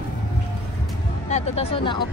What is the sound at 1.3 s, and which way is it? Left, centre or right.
Speech, centre.